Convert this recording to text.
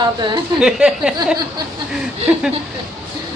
बात है।